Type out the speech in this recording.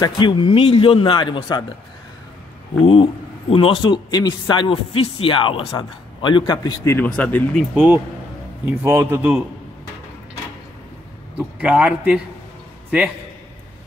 Tá aqui o milionário, moçada. O nosso emissário oficial, moçada. Olha o capricho dele, moçada. Ele limpou em volta do cárter, certo?